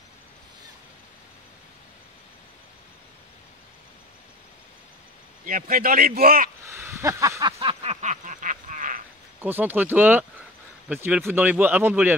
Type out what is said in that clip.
Et après dans les bois. Concentre-toi, parce qu'il va le foutre dans les bois avant de voler.